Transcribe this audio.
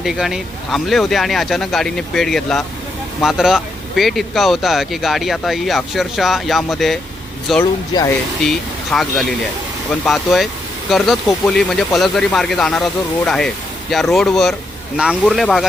ठिकाणी थांबले होते आणि अचानक गाडीने पेट घेतला. मात्र पेट इतका होता की गाडी आता ही अक्षरशः यामध्ये जळून जी आहे ती खाक झालेली आहे. आपण पाहतोय कर्जत खोपोली म्हणजे पळसदरी मार्गे जाणारा जो रोड आहे या रोडवर नांगुर्ले भागात.